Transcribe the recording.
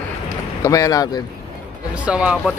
Kamayan natin. Kamusta mga kapatid?